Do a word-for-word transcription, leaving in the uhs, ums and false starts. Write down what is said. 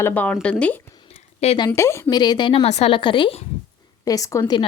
బాగుంటుంది. లేదంటే మీరు ఏదైనా మసాలా కర్రీ వేసుకొని తిన.